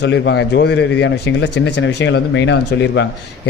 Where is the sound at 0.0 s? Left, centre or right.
Left.